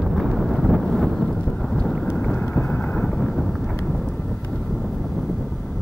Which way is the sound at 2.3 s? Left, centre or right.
Left.